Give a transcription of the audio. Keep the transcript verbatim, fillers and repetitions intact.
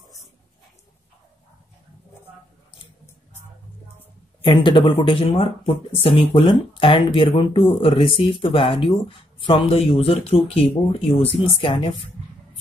End the double quotation mark, put semicolon, and we are going to receive the value from the user through keyboard using scanf.